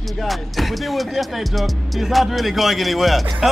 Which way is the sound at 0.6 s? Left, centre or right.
Centre.